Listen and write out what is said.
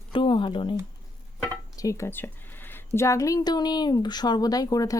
একটুও ভালো নেই, ঠিক আছে। জাগলিং তো উনি সর্বদাই করে থাকেন।